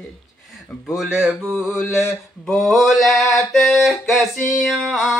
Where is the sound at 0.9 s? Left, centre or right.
Centre.